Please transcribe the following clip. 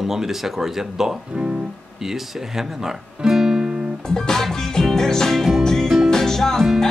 O nome desse acorde é Dó e esse é Ré menor. Aqui nesse mundinho fechado.